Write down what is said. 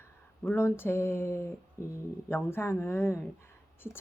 물론 제 이 영상을